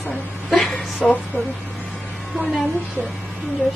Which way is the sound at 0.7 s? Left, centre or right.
Left.